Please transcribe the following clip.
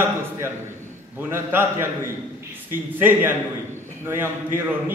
Dragostea Lui, bunătatea Lui, sfințenia Lui, noi am pironit.